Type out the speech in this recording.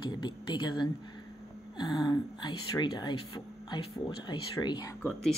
Get a bit bigger than A3 to A4, A4 to A3. I've got this.